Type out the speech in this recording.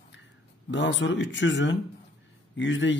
Daha sonra 300'ün